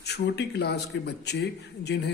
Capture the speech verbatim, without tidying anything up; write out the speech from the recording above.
छोटी क्लास के बच्चे जिन्हें।